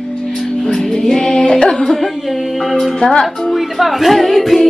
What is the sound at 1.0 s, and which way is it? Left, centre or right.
Music, left.